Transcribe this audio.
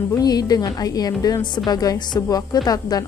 Bunyi dengan IEM dengan sebagai sebuah ketat dan.